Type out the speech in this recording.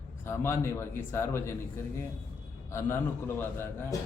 ಸಾಮಾನ್ಯವಾಗಿ ಸಾರ್ವಜನಿಕರಿಗೆ ಅನಾನುಕೂಲವಾದಾಗ.